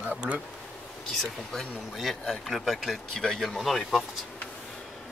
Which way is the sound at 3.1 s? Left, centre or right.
Centre.